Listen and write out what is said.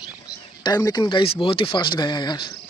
Time लेकिन guys बहुत ही fast गया यार।